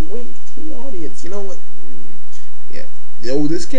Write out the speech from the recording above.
Wink to the audience. You know what? Yeah. Yo, this